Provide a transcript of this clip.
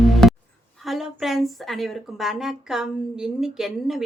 Hello friends, அனைவருக்கும் வணக்கம். இன்றைக்கி என்ன